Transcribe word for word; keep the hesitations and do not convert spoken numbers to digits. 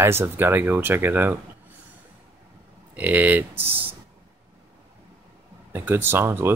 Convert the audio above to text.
Guys have gotta go check it out. It's a good song to listen.